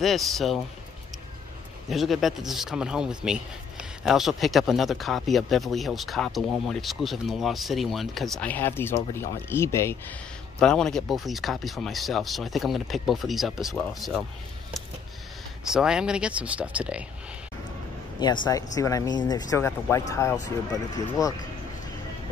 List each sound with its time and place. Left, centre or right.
0.0 s speech: centre
1.9 s speech: centre
15.7 s speech: centre
18.2 s speech: centre